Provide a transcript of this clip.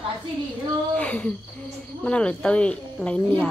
Mà nó lại tôi lại nhà.